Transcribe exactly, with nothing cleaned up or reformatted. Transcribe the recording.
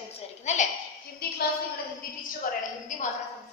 സംസാരിക്കുന്നത് അല്ലേ? ഹിന്ദി ക്ലാസ് നിങ്ങളുടെ ഹിന്ദി ടീച്ചർ പറയണം ഹിന്ദി മാത്രം.